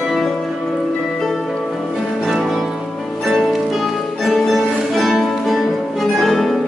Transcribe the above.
(no speech)